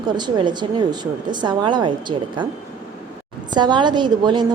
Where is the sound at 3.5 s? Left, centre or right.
Centre.